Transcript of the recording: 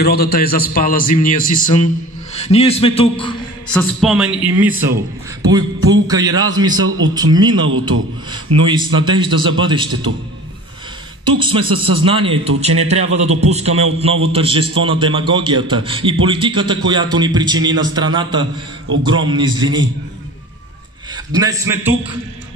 Природата е заспала зимния си сън. Ние сме тук със спомен и мисъл, поука и размисъл от миналото, но и с надежда за бъдещето. Тук сме със съзнанието, че не трябва да допускаме отново тържество на демагогията и политиката, която ни причини на страната огромни злини. Днес сме тук.